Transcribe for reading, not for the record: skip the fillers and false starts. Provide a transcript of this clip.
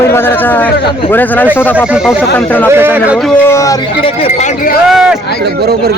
बैल बाजाराचा गोऱ्याचा लाईव्ह सौदा आपण पाहू शकता मित्रांनो आपल्या चॅनलवर. बरोबर.